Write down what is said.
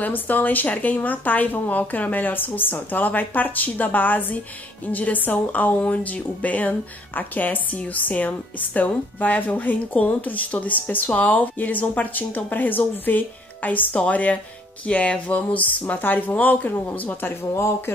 Então ela enxerga em matar Ivan Walker a melhor solução. Então ela vai partir da base em direção aonde o Ben, a Cassie e o Sam estão. Vai haver um reencontro de todo esse pessoal e eles vão partir então para resolver a história, que é: vamos matar Ivan Walker, não vamos matar Ivan Walker.